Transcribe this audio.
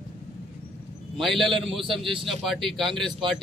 మహిళలను మోసం చేసిన పార్టీ కాంగ్రెస్ పార్టీ.